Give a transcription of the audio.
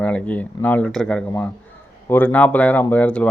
வேலைக்கு 4 லிட்டர் கறக்குமா? ஒரு 40,000 50,000த்தில்.